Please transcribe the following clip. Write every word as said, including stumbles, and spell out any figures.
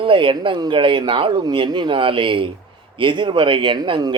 எண்ணங்களை நாளும் எண்ணினாலே எதிர்மறை எண்ணங்கள்.